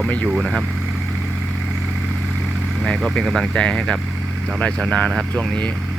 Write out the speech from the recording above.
ไม่อยู่นะครับ ยังไงก็เป็นกำลังใจให้กับชาวไร่ชาวนานะครับ ช่วงนี้